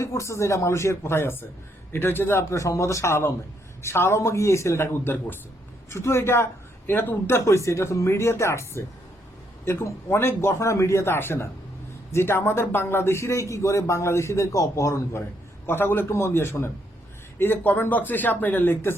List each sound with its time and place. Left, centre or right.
0.0 s a man's voice: left
5.9 s a man's voice: left
7.3 s a man's voice: left
10.1 s a man's voice: left
14.5 s a man's voice: left
15.6 s a man's voice: left